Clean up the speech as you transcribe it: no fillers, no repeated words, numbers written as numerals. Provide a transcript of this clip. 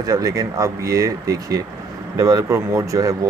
लेकिन अब ये देखिए डेवलपर मोड जो है वो।